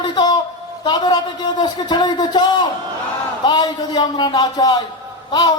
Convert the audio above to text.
তাদের হাতে কি দেশকে ছেড়ে দিতে চান? তাই যদি আমরা না চাই, তাহলে।